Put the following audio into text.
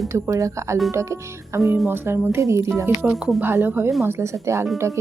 সিদ্ধ করে রাখা আলুটাকে আমি ওই মশলার মধ্যে দিয়ে দিলাম। এরপর খুব ভালোভাবে মশলার সাথে আলুটাকে